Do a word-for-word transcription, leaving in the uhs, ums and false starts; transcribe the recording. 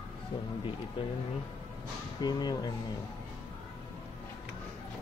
So hindi ito yun eh. Female and male.